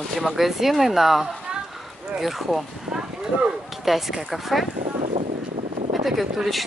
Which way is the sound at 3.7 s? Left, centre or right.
Centre.